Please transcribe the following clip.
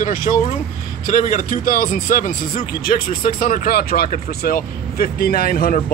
In our showroom. Today we got a 2007 Suzuki Gixxer 600 crotch rocket for sale, $5,900.